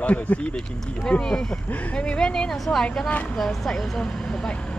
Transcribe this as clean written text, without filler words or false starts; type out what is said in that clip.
When we went in also, I kena the side also, the bike.